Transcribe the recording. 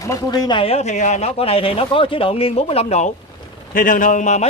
Mercury này á, thì nó con này thì nó có chế độ nghiêng 45 độ. Thì thường thường mà máy.